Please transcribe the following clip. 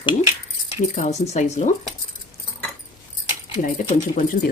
మీకు కావాల్సిన సైజులో ఇలా అయితే కొంచెం కొంచెం.